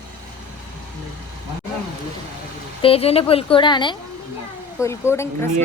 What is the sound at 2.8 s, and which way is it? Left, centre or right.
A woman's voice, centre.